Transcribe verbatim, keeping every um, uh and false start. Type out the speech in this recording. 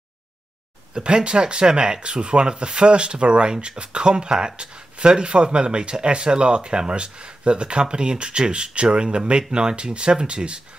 The Pentax M X was one of the first of a range of compact thirty-five millimeter S L R cameras that the company introduced during the mid nineteen seventies.